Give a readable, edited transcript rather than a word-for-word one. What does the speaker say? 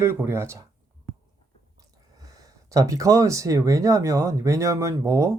고려하자. 자, because 왜냐하면 뭐?